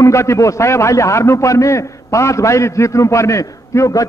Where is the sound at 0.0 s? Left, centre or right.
Left.